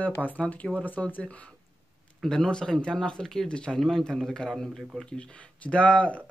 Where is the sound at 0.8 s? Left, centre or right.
Left.